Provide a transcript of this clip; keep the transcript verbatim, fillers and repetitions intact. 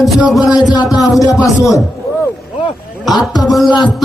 सेवक बनायचं आता उद्यापासून. आता बनला.